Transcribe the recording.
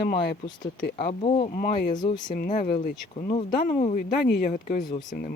Немає пустоти, або має зовсім невеличку. Ну, в даній ягодки ось зовсім немає.